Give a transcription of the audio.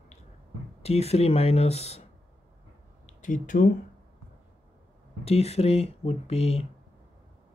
T3 minus T2. T3 would be